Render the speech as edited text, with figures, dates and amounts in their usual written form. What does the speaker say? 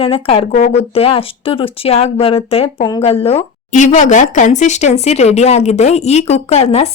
ಕರ್ಗೋಗುತ್ತೆ, ಅಷ್ಟು ರುಚಿಯಾಗಿ ಬರುತ್ತೆ ಪೊಂಗಲ್ಲು. ಇವಾಗ ಕನ್ಸಿಸ್ಟೆನ್ಸಿ ರೆಡಿ ಆಗಿದೆ. ಈ ಕುಕ್ಕರ್ನ.